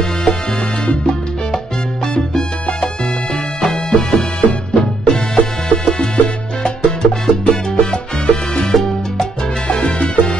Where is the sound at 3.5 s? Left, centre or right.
Centre.